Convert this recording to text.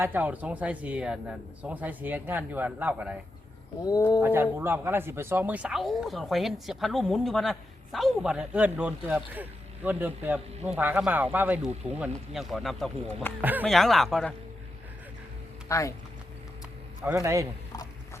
เจ้าสงสัยสิอันนั้นสงสัยสิเฮ็ดงานอยู่อันเล่าก็ได้ โอ้ อาจารย์บุญล้อมกำลังสิไปซองเมืองเสาส่วนข่อยเห็นเสียพัดลูกหมุนอยู่พะนะเสาบัดน่ะเอื้อนโดนเจอเอื้อนเดินเปรียบนุ่งผ้าขาวมาออกมาไว้ดูดถุงกันยังก่อนนำเตาหูออกมาไม่หยังล่ะพะนะ ไอ้ เอาจังไดนี่